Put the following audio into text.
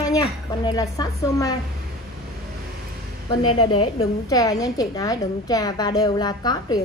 Nha, bình này là Satsuma. Bình này là để đựng trà nha anh chị, đấy, đựng trà và đều là có truyền.